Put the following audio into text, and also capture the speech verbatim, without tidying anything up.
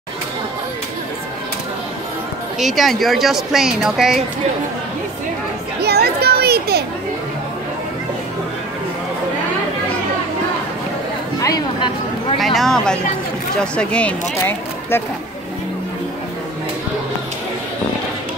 Ethan, you're just playing, okay? Yeah, let's go, Ethan. I even have to. I know, but it's just a game, okay? Look.